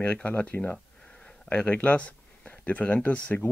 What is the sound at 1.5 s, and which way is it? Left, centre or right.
Speech, left.